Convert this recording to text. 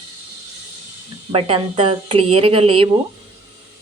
But అంత క్లియర్గా లేవు.